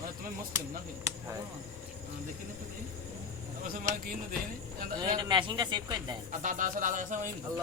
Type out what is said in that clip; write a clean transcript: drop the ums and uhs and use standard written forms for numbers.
তুমি মুসলিম নাকি? হ্যাঁ। দেখিনি তো, দেখি মুসলমান কি দেখিনি। এটা মেশিনটা সেট করে দেন। আর দাদা আছে, দাদা আছে ওই।